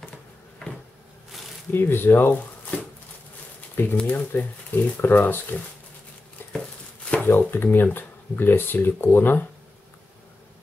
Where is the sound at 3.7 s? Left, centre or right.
Left.